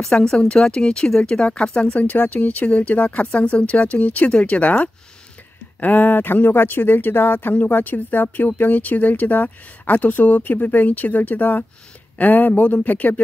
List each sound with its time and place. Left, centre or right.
0.0 s speech: centre
2.0 s speech: left